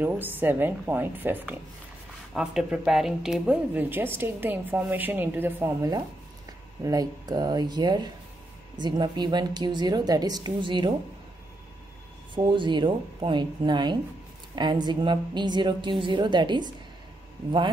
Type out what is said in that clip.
7.15. After preparing table, we'll just take the information into the formula, like here sigma P1 Q0, that is 2040.9, and sigma P0 Q0, that is